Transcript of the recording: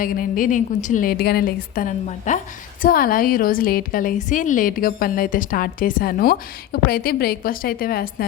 నేను కొంచెం లేట్గానే లెగుస్తానమాట. సో అలా ఈరోజు లేట్గా లేచి లేట్గా పనులు అయితే స్టార్ట్ చేశాను. ఇప్పుడైతే బ్రేక్ఫాస్ట్ అయితే వేస్తున్నాను.